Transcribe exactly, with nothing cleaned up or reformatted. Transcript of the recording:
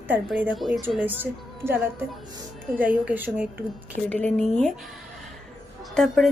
তারপরে দেখো এ চলে এসছে জ্বালাতে। তো যাই হোক, এর সঙ্গে একটু খেলে টেলে নিয়ে তারপরে।